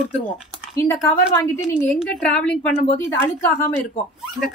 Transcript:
கொடுத்துருவோம். இந்த கவர் வாங்கிட்டு நீங்க எங்க டிராவலிங் பண்ணும்போது இது அழுக்காகாம இருக்கும். இந்த.